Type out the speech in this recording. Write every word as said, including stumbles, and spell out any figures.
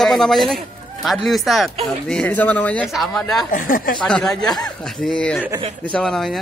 Apa namanya nih? Padli Ustaz. Padli. Ini siapa namanya? Eh, sama dah. Padil aja. Padil. Ini siapa namanya?